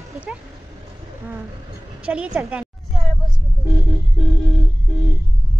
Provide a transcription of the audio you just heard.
ठीक है, हाँ चलिए चलते हैं। बस।